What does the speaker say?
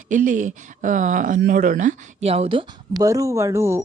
ಇಲ್ಲಿ ನೋಡೋಣ ಯಾವುದು ಬರುವಳು.